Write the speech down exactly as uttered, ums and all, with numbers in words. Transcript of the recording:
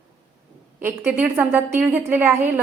एक ते दीड चमचा तीळ घेतलेले आहे.